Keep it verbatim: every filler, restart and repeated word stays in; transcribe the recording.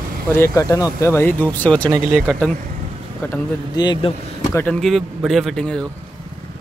और ये कर्टन होते हैं भाई धूप से बचने के लिए, कर्टन कर्टन भी दिए एकदम, कर्टन की भी बढ़िया फिटिंग है जो।